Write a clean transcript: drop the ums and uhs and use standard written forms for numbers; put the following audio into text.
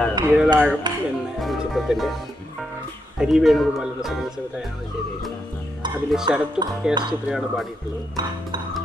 നിഴലാഴം എന്ന ചിത്രത്തിന്റെ ഹരി വേണുഗോപാൽ എന്ന സംഗീത സംവിധായകനാണ് ചെയ്തത്. അതിൽ ശരത്തും KS ചിത്രയാണ് പാടിയിട്ടുള്ളത്.